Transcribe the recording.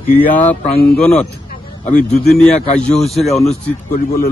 ক্ৰীড়া প্ৰাংগণত আমি দুদিনীয়া কাৰ্যসূচীৰে অনুষ্ঠিত কৰিবলৈ।